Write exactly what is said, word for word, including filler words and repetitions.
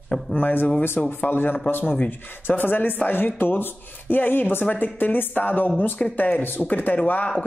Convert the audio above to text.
Mas eu vou ver se eu falo já no próximo vídeo. Você vai fazer a listagem de todos e aí você vai ter que ter listado alguns critérios. O critério A, o